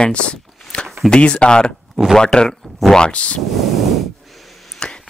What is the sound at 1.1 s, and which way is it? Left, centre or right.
Speech, centre.